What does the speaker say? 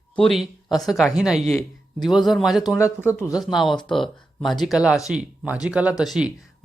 पोरी, असं काही नाहीये. दिवसभर माझ्या तोंडात फक्त तुझंच नाव असतं. माझी कला अशी, माझी कला तशी.